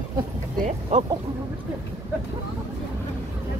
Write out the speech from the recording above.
그래? 어.